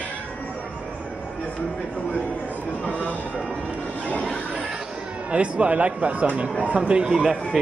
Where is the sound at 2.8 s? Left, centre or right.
Left.